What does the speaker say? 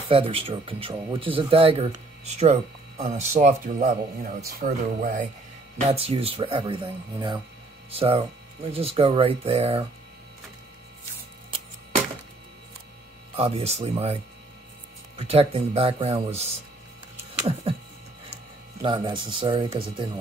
Featherstroke control, which is a dagger stroke on a softer level. You know, it's further away, and that's used for everything, you know. So we just go right there. Obviously, my protecting the background was not necessary because it didn't